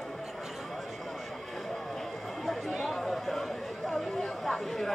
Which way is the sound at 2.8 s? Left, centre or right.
Centre.